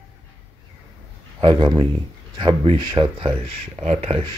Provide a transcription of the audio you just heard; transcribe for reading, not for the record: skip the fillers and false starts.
আগামী 26, 27, 28।